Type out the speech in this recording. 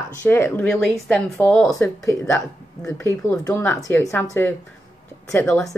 Shit. Release them thoughts of that the people have done that to you. It's time to take the lesson.